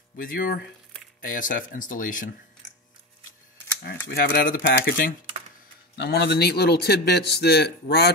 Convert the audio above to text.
With your ASF installation. All right, so we have it out of the packaging. Now, one of the neat little tidbits that